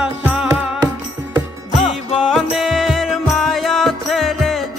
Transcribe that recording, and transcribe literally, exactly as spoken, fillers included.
আশা। জীবনের মায়া ছেড়ে।